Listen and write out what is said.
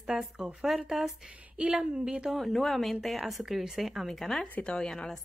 Estas ofertas y las invito nuevamente a suscribirse a mi canal si todavía no las